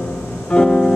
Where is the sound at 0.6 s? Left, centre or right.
Left.